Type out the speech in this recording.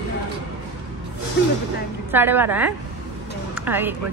12:30 है। हाँ, 1 बजे।